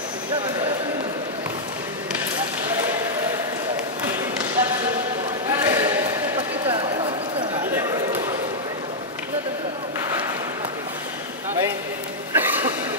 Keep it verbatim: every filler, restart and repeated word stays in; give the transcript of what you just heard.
Main.